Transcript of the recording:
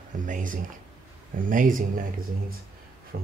Amazing, amazing magazines from